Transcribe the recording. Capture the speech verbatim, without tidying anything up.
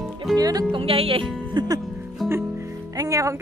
Giống như đứt cọng dây vậy. Em nghe.